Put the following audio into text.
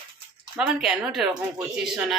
বাবান কেন এরকম করছিস সোনা?